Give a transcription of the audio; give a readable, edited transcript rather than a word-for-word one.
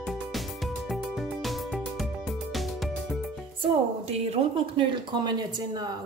So, die runden Knödel kommen jetzt in ein